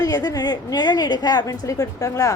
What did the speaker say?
எது நிழலிடுக அப்படின்னு சொல்லி கொடுத்துருக்காங்களா?